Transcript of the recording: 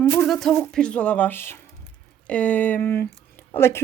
Burada tavuk pirzola var. Valla.